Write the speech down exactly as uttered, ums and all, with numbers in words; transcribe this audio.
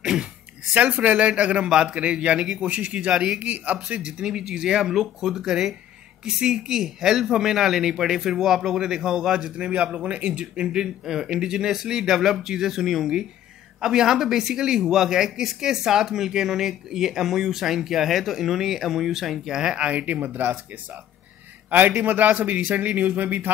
Self reliant अगर हम बात करें, यानी कि कोशिश की जा रही है कि अब से जितनी भी चीज़ें हैं हम लोग खुद करें, किसी की हेल्प हमें ना लेनी पड़े। फिर वो आप लोगों ने देखा होगा, जितने भी आप लोगों ने इंडिजिनियसली डेवलप्ड चीज़ें सुनी होंगी। अब यहाँ पे बेसिकली हुआ क्या है, किसके साथ मिलके इन्होंने ये M O you sign किया है, तो इन्होंने ये M O you sign किया है आई I T Madras के साथ। आई I T Madras अभी रिसेंटली न्यूज़ में भी था।